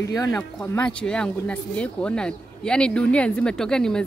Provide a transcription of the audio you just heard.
Niliona kwa macho yangu na sijawahi kuona, yani dunia nzima toka.